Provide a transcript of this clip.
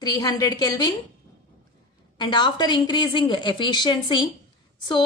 300 Kelvin, and after increasing efficiency, so